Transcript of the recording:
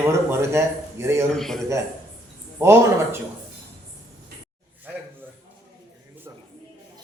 அனைவரும் வருக, இறையருள் பெறுக. ஓம் நமச்சிவாய.